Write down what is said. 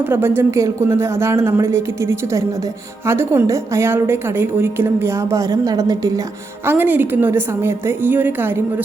പ്രപഞ്ചം കേൾക്കുന്നത് അതാണ് നമ്മളിലേക്ക് തിരിച്ചു തരുന്നത്. അതുകൊണ്ട് അയാളുടെ കടയിൽ ഒരിക്കലും വ്യാപാരം നടന്നിട്ടില്ല. അങ്ങനെ ഇരിക്കുന്ന ഒരു സമയത്ത് ഈ ഒരു കാര്യം ഒരു